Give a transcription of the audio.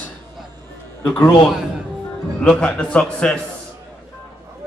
The growth, look at the success.